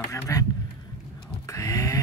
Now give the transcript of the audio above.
Ram ram. Ok.